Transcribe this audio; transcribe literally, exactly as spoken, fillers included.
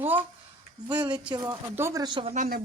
Вилетіло. Добре, що вона не.